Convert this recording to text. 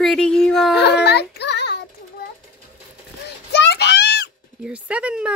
Pretty you are. Oh my God. 7! You're 7 months.